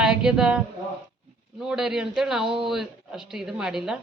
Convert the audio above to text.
ಆಗ್ಯದ ನೋಡರಿ ಅಂತೇಳಿ ನಾವು ಅಷ್ಟು ಇದು ಮಾಡಿಲ್ಲ.